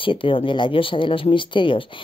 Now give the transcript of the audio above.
VII, donde la diosa de los misterios